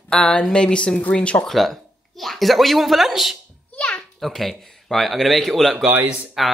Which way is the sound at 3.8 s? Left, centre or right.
Centre.